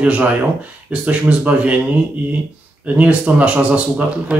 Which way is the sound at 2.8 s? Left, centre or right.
Centre.